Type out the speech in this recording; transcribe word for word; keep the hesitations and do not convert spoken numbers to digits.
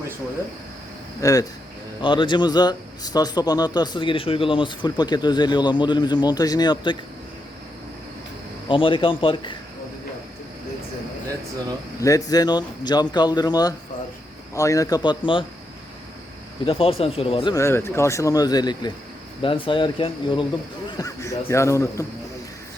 Model. Evet. Aracımıza Start Stop anahtarsız giriş uygulaması full paket özelliği olan modülümüzün montajını yaptık. Amerikan Park, Modeli yaptık. L E D xenon. L E D xenon, cam kaldırma, Far. Ayna kapatma. Bir de far sensörü var, değil mi? Evet. Karşılama özellikli. Ben sayarken yoruldum. Yani unuttum.